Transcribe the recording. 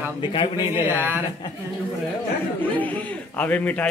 दिखाई भी नहीं दे रहा यार। अभी मिठाई।